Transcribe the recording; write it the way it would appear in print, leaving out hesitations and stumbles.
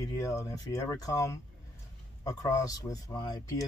And if you ever come across with my